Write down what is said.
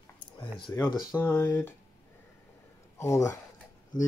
There's the other side. All the